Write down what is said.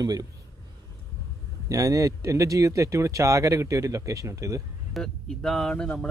വരും. ഞാൻ എന്റെ ജീവിതത്തിൽ ഏറ്റവും കൂടുതൽ ചാകര കിട്ടിയ ഒരു ലൊക്കേഷൻ കേട്ടോ ഇത്. ഇതാണ് നമ്മുടെ.